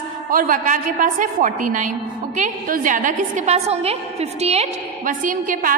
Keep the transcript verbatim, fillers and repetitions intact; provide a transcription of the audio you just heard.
और वकार के पास है forty nine. Okay, तो ज़्यादा किसके पास होंगे? फिफ्टी एट वसीम के पास।